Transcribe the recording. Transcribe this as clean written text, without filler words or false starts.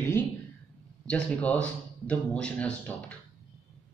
Just because the motion has stopped.